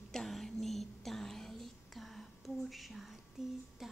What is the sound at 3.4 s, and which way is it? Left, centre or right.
Speech, centre.